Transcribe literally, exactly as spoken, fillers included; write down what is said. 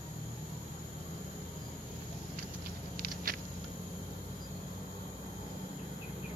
(no speech)